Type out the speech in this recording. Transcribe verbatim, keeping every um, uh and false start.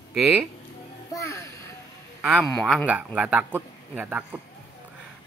Oke. Ah, mau ah, nggak nggak takut, nggak takut.